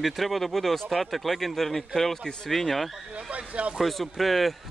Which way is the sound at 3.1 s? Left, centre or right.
Right.